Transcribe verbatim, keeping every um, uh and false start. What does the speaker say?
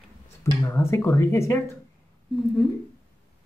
Pues nada, se corrige, ¿cierto? Ujú.